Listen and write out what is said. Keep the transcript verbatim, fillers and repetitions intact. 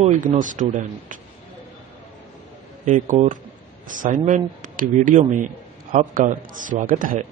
IGNOU student, एक और assignment की वीडियो में आपका स्वागत है।